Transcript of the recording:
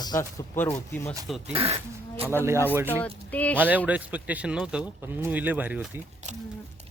का सुपर होती, मस्त होती, मला लय आवडली. देश. मला एवढं एक्सपेक्टेशन नव्हतं हो, पण मूवी लय भारी होती.